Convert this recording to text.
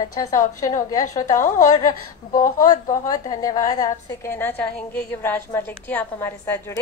अच्छा सा ऑप्शन हो गया श्रोताओं, और बहुत बहुत धन्यवाद आपसे कहना चाहेंगे युवराज मलिक जी, आप हमारे साथ जुड़े।